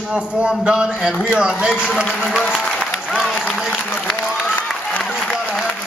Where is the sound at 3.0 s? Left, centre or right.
Centre.